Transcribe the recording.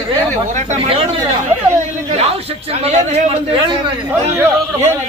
ಹೋರಾಟ. ಯಾವ ಸೆಕ್ಷನ್? ಏನ್ ಹೇಳಿ ಬಂದೇವಿ?